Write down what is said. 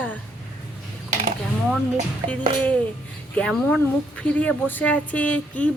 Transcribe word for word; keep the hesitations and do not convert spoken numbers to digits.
এখন কেমন মুখ ফিরিয়ে, কেমন মুখ ফিরিয়ে বসে আছে কি।